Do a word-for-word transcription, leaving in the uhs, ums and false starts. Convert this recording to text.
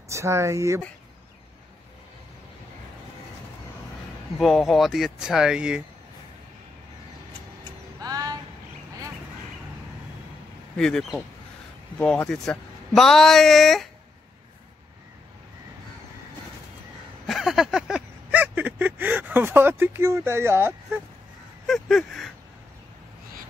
अच्छा है ये, बहुत ही अच्छा है ये। ये देखो बहुत ही अच्छा। बाय। बहुत ही क्यूट है यार।